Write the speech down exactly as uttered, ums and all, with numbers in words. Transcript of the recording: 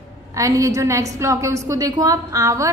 And ये जो next clock है उसको देखो आप, आवर।